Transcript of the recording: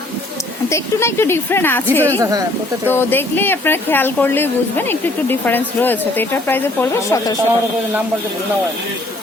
তো একটু না একটু ডিফারেন্ট আছে। ডিফারেন্স আছে, হ্যাঁ, প্রত্যেকটা। তো দেখলেই আপনারা খেয়াল করলেই বুঝবেন একটু একটু ডিফারেন্স রয়েছে। তো এটার প্রাইসে পড়বে 1700 টাকা। নাম্বার যে ভুল না হয়।